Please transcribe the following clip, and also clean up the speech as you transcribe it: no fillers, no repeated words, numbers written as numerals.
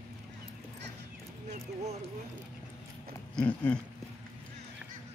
Let the water run. Mm-mm.